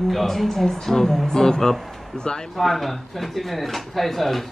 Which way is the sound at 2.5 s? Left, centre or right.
Centre.